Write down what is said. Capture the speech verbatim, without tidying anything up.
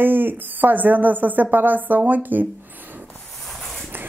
Fazendo essa separação aqui.